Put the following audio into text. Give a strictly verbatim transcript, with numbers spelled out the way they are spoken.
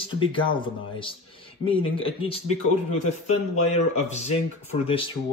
To be galvanized, meaning it needs to be coated with a thin layer of zinc for this to work.